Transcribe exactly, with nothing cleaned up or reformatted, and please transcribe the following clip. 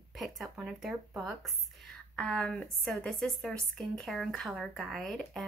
Picked up one of their books. Um, so this is their skincare and color guide.